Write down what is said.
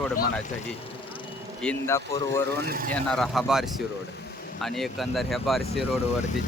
Road म्हणायचा ही इंदापूरवरून येणारा हा बार्शी रोड. आणि एकंदर ह्या बार्शी रोडवरती.